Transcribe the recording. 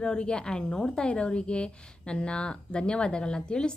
ಇರೋರಿಗೆ ಆ್ಯಂಡ್ ನೋಡ್ತಾ ಇರೋರಿಗೆ ನನ್ನ ಧನ್ಯವಾದಗಳನ್ನ ತಿಳಿಸ್ತಾ.